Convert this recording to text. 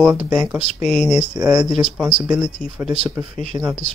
Of the Bank of Spain is the responsibility for the supervision of the